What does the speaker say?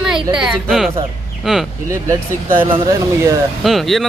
Blood ಸಿಗ್ತಾ ಇಲ್ಲ sir. ಇಲ್ಲಿ ಬ್ಲಡ್ ಸಿಗ್ತಾ ಇಲ್ಲ ಅಂದ್ರೆ ನಮಗೆ. ಏನು?